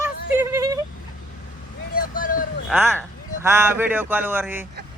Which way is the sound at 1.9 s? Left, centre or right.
Left.